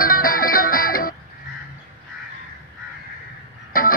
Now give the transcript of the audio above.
(no speech)